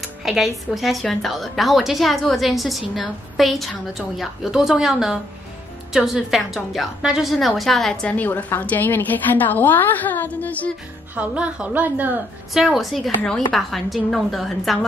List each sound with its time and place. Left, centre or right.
0.2 s a woman's voice: centre
8.1 s a woman's voice: centre
11.1 s a woman's voice: centre
12.5 s a woman's voice: centre